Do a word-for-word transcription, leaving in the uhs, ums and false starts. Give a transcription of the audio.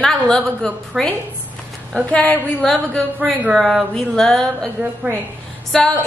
And I love a good print. Okay, we love a good print, girl. We love a good print. So.